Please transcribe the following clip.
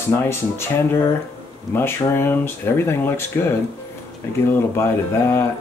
It's nice and tender, mushrooms, everything looks good. I get a little bite of that.